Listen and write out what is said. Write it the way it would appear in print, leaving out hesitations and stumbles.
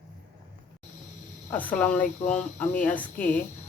আসসালামু আলাইকুম। আমি আজকে